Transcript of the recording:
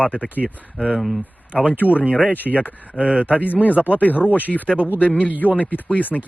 Такі авантюрні речі, як та візьми, заплати гроші, і в тебе буде мільйони підписників.